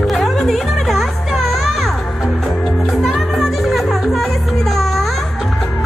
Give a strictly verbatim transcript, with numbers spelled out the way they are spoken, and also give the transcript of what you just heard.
여러분들 이 노래도 아시죠? 같이 따라 불러주시면 감사하겠습니다.